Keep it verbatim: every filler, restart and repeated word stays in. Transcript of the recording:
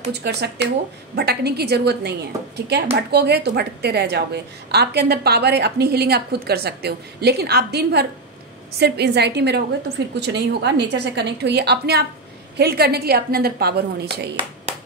कुछ कर सकते हो, भटकने की जरूरत नहीं है, ठीक है। भटकोगे तो भटकते रह जाओगे। आपके अंदर पावर है, अपनी हीलिंग आप खुद कर सकते हो, लेकिन आप दिन भर सिर्फ एंजाइटी में रहोगे तो फिर कुछ नहीं होगा। नेचर से कनेक्ट होइए, अपने आप हील करने के लिए अपने अंदर पावर होनी चाहिए।